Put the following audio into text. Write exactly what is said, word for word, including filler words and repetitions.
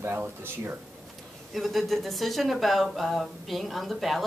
Ballot this year? It was the, the decision about uh, being on the ballot.